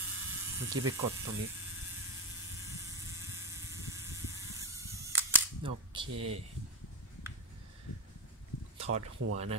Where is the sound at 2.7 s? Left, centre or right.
Centre.